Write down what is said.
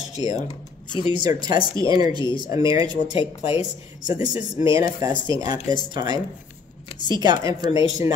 You. See, these are testy energies. A marriage will take place. So this is manifesting at this time. Seek out information.